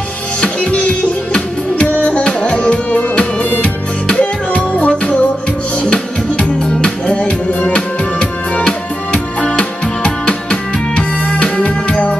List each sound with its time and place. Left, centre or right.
0.4 s music: left